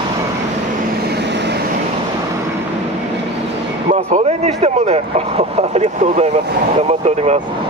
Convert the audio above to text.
まあそれにしてもね、ありがとうございます。頑張っております。